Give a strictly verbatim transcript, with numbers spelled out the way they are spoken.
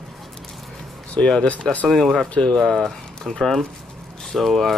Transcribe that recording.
So yeah, this, that's something that we'll have to uh, confirm. So uh,